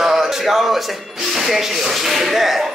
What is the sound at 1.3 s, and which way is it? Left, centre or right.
A man's voice, centre.